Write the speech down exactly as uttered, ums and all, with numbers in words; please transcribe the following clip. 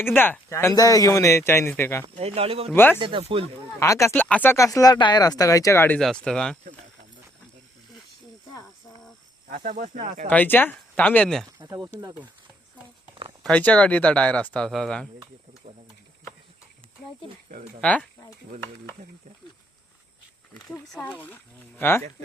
एकदा संध्याकाळी घेऊन ये चायनीज ते का. बस. फुल. हा कसला असा कसला टायर असता? खायच्या गाडीचा असता सांग. असा बस ना असा. खायच्या थांब येत ना. असा बसून दाखव. खायच्या गाडीचा टायर असता असा सांग. हा. हा.